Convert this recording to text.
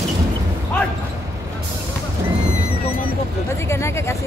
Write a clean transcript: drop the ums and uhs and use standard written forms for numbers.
Kasi ganagag.